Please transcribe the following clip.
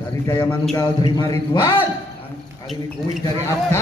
Dari Jaya Manunggal terima Ridwan. Kali ini kuik dari atas.